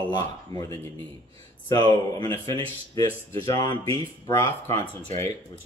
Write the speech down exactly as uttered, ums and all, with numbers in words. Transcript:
A lot more than you need. So I'm gonna finish this Dijon beef broth concentrate, which